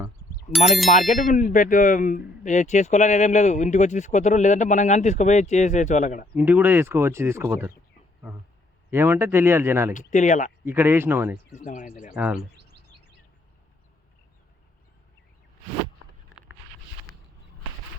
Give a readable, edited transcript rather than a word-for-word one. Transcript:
మనకి మార్కెట్ పెట్టు చేసుకోవాలని ఏదేం లేదు, ఇంటికి వచ్చి తీసుకుపోతారు, లేదంటే మనం కానీ తీసుకుపోయి చేసేయచ్చు వాళ్ళు అక్కడ. ఇంటికి కూడా తీసుకోవచ్చు, తీసుకుపోతారు. ఏమంటే తెలియాలి జనాలకి, తెలియాల ఇక్కడ వేసినామని. ఇస్తామని తెలియాలి.